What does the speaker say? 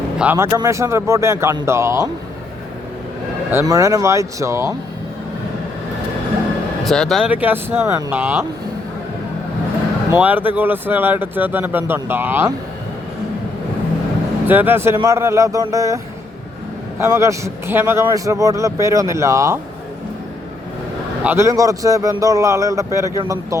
Hema commission report ഞാൻ കണ്ടോ, അത് മുഴുവനും വായിച്ചോ. ചേത്താനൊരു കാസിനോ വേണ്ട. 3000-ൽ കൂടുതൽ സ്ത്രീകളായിട്ട് ചേത്താന് ബന്ധമുണ്ടോ? ചേത്താൻ സിനിമാടനല്ലാത്തതുകൊണ്ട് ഹേമ കമ്മീഷൻ റിപ്പോർട്ടിൽ പേര് വന്നില്ല. അതിലും കുറച്ച് ബന്ധമുള്ള ആളുകളുടെ പേരൊക്കെ ഉണ്ടെന്ന്.